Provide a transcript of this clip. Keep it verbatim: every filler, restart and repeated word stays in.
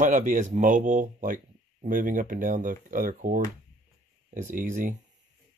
Might not be as mobile, like moving up and down the other cord is easy.